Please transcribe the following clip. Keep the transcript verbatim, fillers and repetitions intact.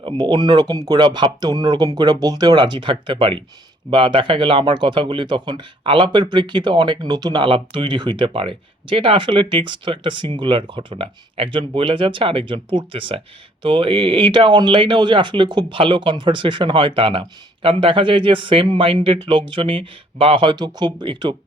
অন্যরকম করে ভাবতে, অন্যরকম করে বলতেও রাজি থাকতে পারি। বা দেখা গেল আমার কথাগুলি তখন আলাপের প্রেক্ষিতে অনেক নতুন আলাপ তৈরি হইতে পারে, যেটা আসলে টেক্সট তো একটা সিঙ্গুলার ঘটনা, একজন বইলা যাচ্ছে, আরেকজন পড়তেছে। তো এইটা অনলাইনেও যে আসলে খুব ভালো কনভারসেশন হয় তা না, কারণ দেখা যায় যে সেম মাইন্ডেড লোকজনই বা হয়তো খুব একটু।